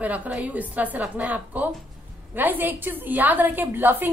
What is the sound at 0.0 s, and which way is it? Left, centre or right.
A woman's voice, right.